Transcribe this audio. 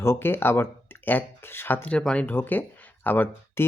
ঢোকে, আবার 7 লিটার পানি ঢোকে, আবার 3।